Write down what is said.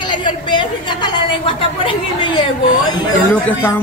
Le dio el beso y hasta la lengua hasta por aquí me llegó. Y es lo que estaba.